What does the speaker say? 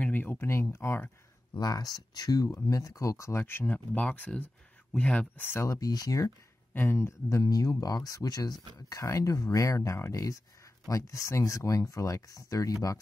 Going to be opening our last two Mythical Collection boxes. We have Celebi here and the Mew box, which is kind of rare nowadays. Like, this thing's going for like $30.